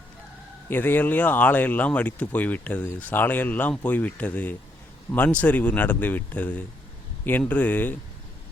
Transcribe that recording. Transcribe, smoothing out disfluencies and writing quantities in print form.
எதையெல்லாம் ஆலையெல்லாம் அடித்து போய்விட்டது, சாலையெல்லாம் போய்விட்டது, மண் சரிவு நடந்துவிட்டது என்று.